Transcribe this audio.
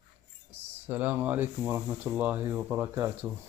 السلام عليكم ورحمة الله وبركاته.